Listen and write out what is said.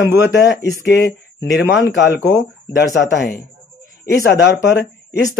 संभवतः इसके निर्माण काल को दर्शाता है। इस आधार पर इस।